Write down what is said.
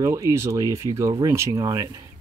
Real easily if you go wrenching on it.